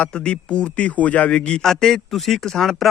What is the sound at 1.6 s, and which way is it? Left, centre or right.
Speech, centre.